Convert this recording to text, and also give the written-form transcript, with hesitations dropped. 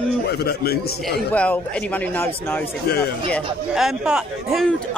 Whatever that means. Well, anyone who knows knows. Yeah. But who?